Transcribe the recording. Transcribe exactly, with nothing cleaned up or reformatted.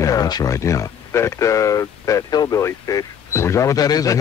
Yeah, that's right, yeah. That, uh, that hillbilly station. Is that what that is? A